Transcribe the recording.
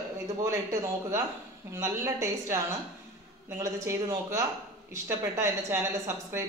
ഇതുപോലെ ഇട്ട് നോക്കുക, നല്ല ടേസ്റ്റാണ്. നിങ്ങളിത് ചെയ്ത് നോക്കുക. ഇഷ്ടപ്പെട്ട എന്റെ ചാനൽ സബ്സ്ക്രൈബ്.